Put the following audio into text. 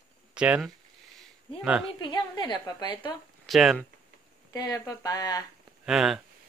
Chen. Ni Mami pegang, tiada apa-apa itu. Chen. Tiada apa-apa.